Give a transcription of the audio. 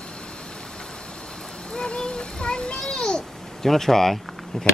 Ready for me. Do you want to try? Okay.